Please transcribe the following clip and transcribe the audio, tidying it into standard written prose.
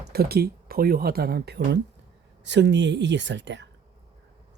특히 포효하다라는 표현은 승리에 이겼을 때.